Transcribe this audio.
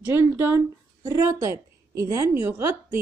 جلد رطب. إذا يغطي.